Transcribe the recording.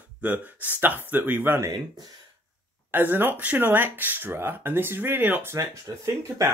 the stuff that we run in. As an optional extra, and this is really an optional extra, think about